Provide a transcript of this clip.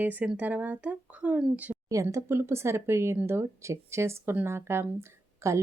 వేసిన తర్వాత కొంచెం ఎంత పులుపు సరిపోయిందో చెక్ చేసుకున్నాక.